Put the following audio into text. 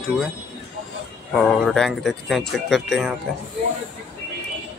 2 है। और रैंक देखते हैं, चेक करते हैं यहाँ पे।